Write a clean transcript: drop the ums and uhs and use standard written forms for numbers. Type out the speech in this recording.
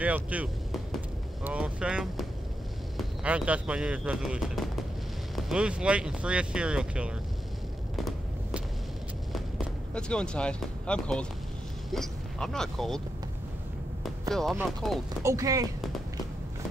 Jail too. You know what I'm saying? I think that's my New Year's resolution. Lose weight and free a serial killer. Let's go inside. I'm cold. I'm not cold. Phil, I'm not cold. Okay.